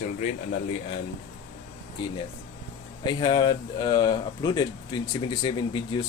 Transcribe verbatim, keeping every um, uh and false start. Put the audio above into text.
Children, Annalie and Kenneth. I had uh, uploaded seventy-seven videos.